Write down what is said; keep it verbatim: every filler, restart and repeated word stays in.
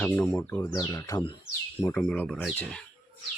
આઠમનો મોટો, દર આઠમ મોટો મેળો ભરાય છે.